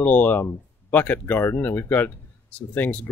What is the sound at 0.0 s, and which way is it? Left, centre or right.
Speech, left.